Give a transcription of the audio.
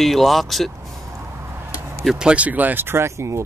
Locks it, your plexiglass tracking will